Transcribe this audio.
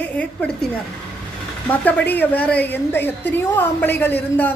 ஏற்படுத்தினார். மற்றபடி வேற எத்தனையோ ஆம்பளைகள் இருந்தாங்க.